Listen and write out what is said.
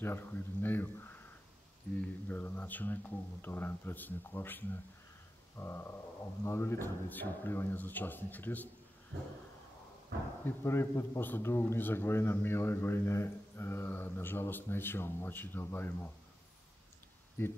Patrijarhu Irineju i gradonačelniku, u to vreme predsedniku opštine, obnovili tradiciju plivanja za časni krst. I prvi put posle dugog niza godina mi ove godine, nažalost, nećemo moći da obavimo i